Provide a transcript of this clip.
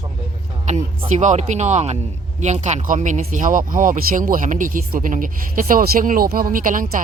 อันสิเว้าเด้อพี่น้อง อันเรื่องการคอมเมนต์จังซี่ เฮาเว้าไปเชิงบวกให้มันดีที่สุดพี่น้อง อย่าสิเว้าเชิงลบ เฮาบ่มีกำลังใจ